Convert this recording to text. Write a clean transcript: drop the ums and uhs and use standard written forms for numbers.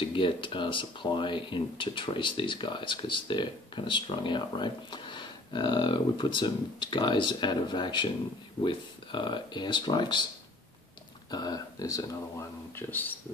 To get supply in to trace these guys because they're kind of strung out, right? We put some guys out of action with airstrikes. There's another one just